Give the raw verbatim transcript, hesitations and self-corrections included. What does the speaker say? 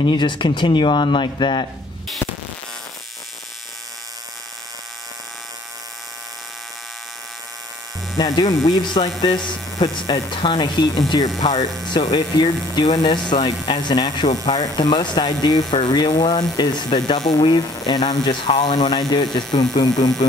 And you just continue on like that. Now doing weaves like this puts a ton of heat into your part, so if you're doing this like as an actual part, the most I do for a real one is the double weave, and I'm just hauling when I do it, just boom, boom, boom, boom.